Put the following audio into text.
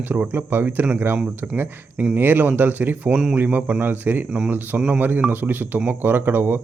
ரோட்டில் பவித்திரன் கிராமத்துக்குங்க. நீங்கள் நேரில் வந்தாலும் சரி, ஃபோன் மூலியமாக பண்ணாலும் சரி, நம்மளுக்கு சொன்ன மாதிரி இந்த சுழி சுத்தமாக குறக்கடவோ.